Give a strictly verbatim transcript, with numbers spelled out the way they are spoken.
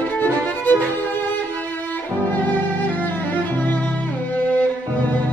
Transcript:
(no speech)